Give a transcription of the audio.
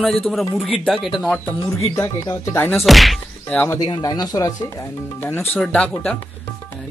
না যে তোমরা মুরগির ডাক, এটা নটটা মুরগির ডাক, এটা হচ্ছে ডাইনোসর। আমাদের এখানে ডাইনোসর আছে, ডাইনোসরের ডাক ওটা।